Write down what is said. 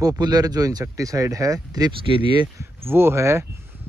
Popular जो insecticide है thrips के लिए वो है।